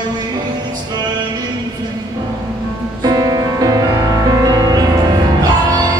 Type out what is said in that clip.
With its burning flames.